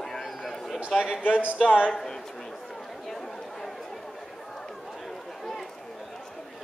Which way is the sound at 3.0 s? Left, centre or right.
Centre.